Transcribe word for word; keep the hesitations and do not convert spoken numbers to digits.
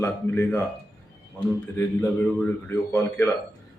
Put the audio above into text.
लाख मिलेगा म्हणून फिर्यादीला वेळोवेळी व्हिडिओ कॉल केला.